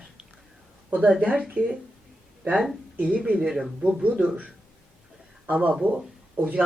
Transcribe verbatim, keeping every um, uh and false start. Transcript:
O da der ki ben iyi bilirim, bu budur. Ama bu ocak.